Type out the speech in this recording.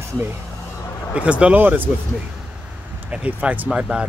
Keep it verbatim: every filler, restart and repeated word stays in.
Me, because the Lord is with me and he fights my battle.